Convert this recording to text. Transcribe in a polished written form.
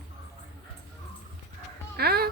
Ah.